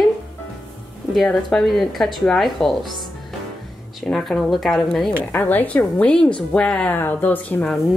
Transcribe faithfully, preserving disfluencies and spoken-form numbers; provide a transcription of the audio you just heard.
Yeah, that's why we didn't cut you eye holes. So you're not gonna look out of them anyway. I like your wings. Wow, those came out